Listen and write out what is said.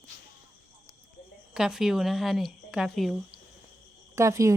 กาฟิลนะคะนี่กาฟิล กาฟิล